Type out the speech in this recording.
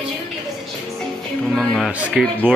Ito mga skateboard.